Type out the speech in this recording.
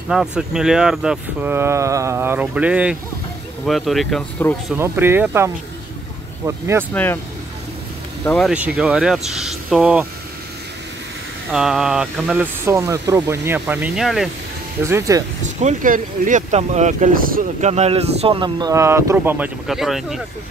15 миллиардов рублей в эту реконструкцию. Но при этом вот местные товарищи говорят, что канализационные трубы не поменяли. Извините, сколько лет там канализационным трубам этим, которые они?